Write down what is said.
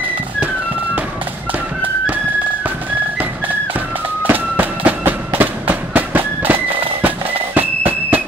(no speech)